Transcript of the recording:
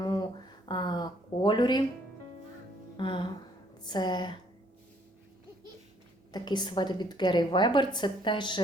Кольорі. Це такий светр від Гері Вебер. Це теж.